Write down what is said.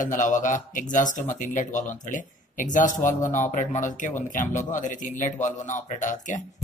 ಅವಾಗ ಎಕ್ಸಾಸ್ಟ್ ಮತ್ತು inlet valve ಅಂತ ಹೇಳಿ. ಎಕ್ಸಾಸ್ಟ್ ವಾಲ್ವ್ ಅನ್ನು ಆಪರೇಟ್ ಮಾಡೋದಕ್ಕೆ ಒಂದು ಕ್ಯಾಮ್ ಲೋಗೋ, ಅದೇ ರೀತಿ ಇನ್ಲೆಟ್ ವಾಲ್ವ್ ಅನ್ನು ಆಪರೇಟ್ ಆಗೋದಕ್ಕೆ.